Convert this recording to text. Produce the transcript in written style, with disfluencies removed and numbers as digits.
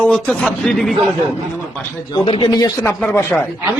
হচ্ছে ছাত্রী ডিগ্রি কলেজে, ওদেরকে নিয়ে এসছেন আপনার বাসায়।